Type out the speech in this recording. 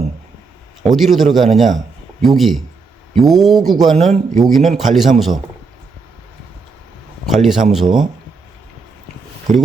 어디로 들어가느냐? 여기 요 구간은 여기는 관리사무소. 그리고